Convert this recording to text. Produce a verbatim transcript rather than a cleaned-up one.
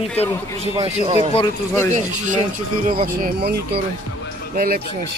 Monitor, proszę Państwa, do tej pory tu znaleźliśmy. Wygrał właśnie monitor najlepszy na